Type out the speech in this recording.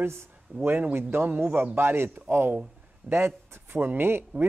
When we don't move our body at all. That, for me, really.